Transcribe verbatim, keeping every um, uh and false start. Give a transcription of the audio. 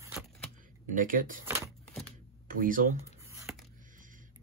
Nickit, Buizel,